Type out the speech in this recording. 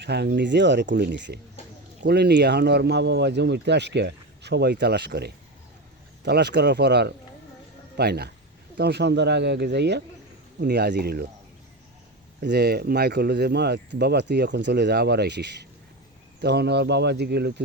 স্বয়ং নিজে ওরে কোলে নিছে। কোলে নিয়ে এখন ওর মা বাবা জমিতে আজকে সবাই তালাশ করে, তালাশ করার পর আর পায় না। তখন সন্ধ্যার আগে আগে যাইয়া উনি হাজির হইল, যে মাই করলো যে মা বাবা তুই এখন চলে যা, আবার আইসিস। তখন ওর বাবা জিজ্ঞেস তুই।